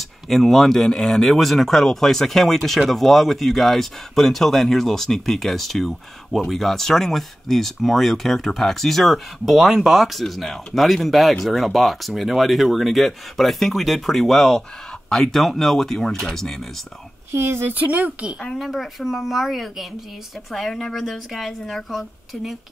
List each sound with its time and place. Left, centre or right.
0.3 s speech: centre
17.3 s speech: right
17.7 s speech: right
18.6 s speech: centre